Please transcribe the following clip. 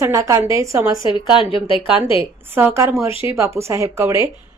अण्णा कांदे, समाजसेविका अंजुमताई कांदे, सहकार महर्षी बापूसाहेब कवडे.